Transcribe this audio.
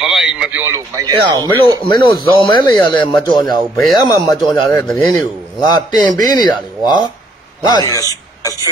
မမကြီးမပြောလို့မိုင်း အဲ့အောင်မင်းတို့ဇော်မဲလေရလဲမကြော်ညာဘူးဘယ်မှမကြော်ညာတဲ့သတင်းတွေကိုငါတင်ပေးနေတာလေကွာငါ။